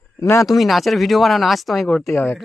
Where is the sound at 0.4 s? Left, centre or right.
Centre.